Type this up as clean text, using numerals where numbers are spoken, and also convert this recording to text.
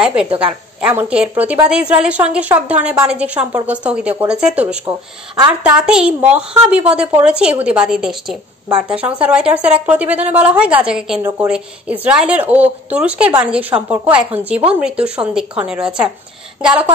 Erdogan. এমনকি এর প্রতিবাদে ইসরায়েলের সঙ্গে সব ধরনের বাণিজ্যিক সম্পর্ক স্থগিত করেছে তুরস্ক। আর তাতেই মহা বিপদে পড়েছে ইহুদিবাদী দেশটি। বার্তা সংস্থা রয়টার্সের এক প্রতিবেদনে বলা হয়, গাজাকে কেন্দ্র করে ইসরায়েলের ও তুরস্কের বাণিজ্যিক সম্পর্ক এখন জীবন মৃত্যুর সন্ধিক্ষণে রয়েছে। গেল।